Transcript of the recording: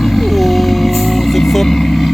โอ้ สุดๆ